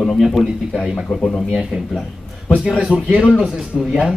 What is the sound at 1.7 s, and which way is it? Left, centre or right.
Speech, centre.